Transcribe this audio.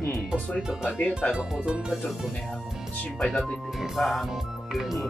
遅いとか、データが保存がちょっとね、心配だと言ってるとか、いわゆる。